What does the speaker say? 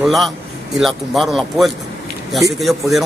Y la tumbaron la puerta. Y así que ellos pudieron.